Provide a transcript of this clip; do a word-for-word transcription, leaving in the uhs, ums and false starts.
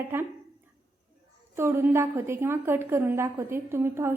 पराठा तोडून दाखवते किंवा कट करून दाखवते. तुम्ही पाहू.